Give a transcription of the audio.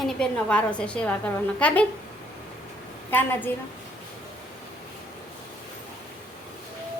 એની બેનનો વારો છે સેવા કરવાનો. કા બેન? કાનાજીનો.